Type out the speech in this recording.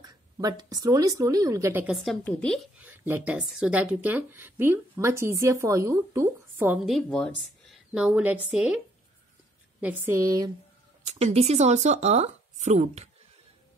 But slowly, slowly you will get accustomed to the letters so that you can be much easier for you to form the words. Now let's say, and this is also a fruit.